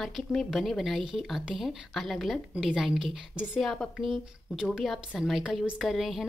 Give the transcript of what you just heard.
Market में बने बनाए ही आते हैं अलग अलग डिज़ाइन के, जिससे आप अपनी जो भी आप सनमाइका यूज़ कर रहे हैं।